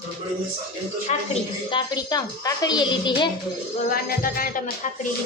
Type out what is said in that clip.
ખાખડી, કાકડી કામ કાકડી એ લીધી છે. વારના ટાણે તમે ખાખડી.